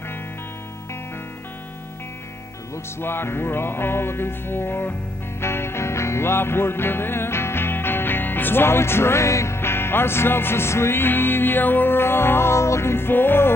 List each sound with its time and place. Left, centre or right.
3.0 s music: left
9.6 s music: left